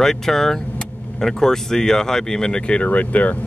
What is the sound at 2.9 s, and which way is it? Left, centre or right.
Speech, left.